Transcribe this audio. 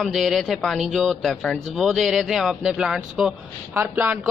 हम दे रहे थे पानी जो होता है फ्रेंड्स, वो दे रहे थे हम अपने प्लांट्स को, हर प्लांट को।